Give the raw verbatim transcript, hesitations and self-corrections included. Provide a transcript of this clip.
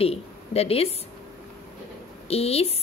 That is E.